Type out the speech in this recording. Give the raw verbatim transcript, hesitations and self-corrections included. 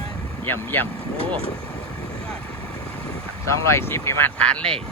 เยี่ยมเยี่ยมโอ้ สองร้อยสิบนี่มาตรฐานเลย